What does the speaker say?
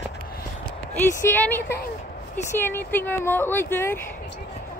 You see anything? You see anything remotely good?